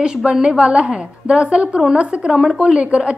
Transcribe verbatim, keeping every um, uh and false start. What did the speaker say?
देश बनने वाला है। दरअसल कोरोना संक्रमण को लेकर।